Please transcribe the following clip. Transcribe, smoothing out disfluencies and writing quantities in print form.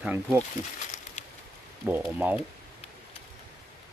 Thang thuốc bổ máu.